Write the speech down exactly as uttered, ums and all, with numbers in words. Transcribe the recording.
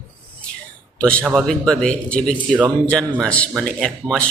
তো স্বাভাবিকভাবে যে ব্যক্তি রমজান মাস মানে এক মাস।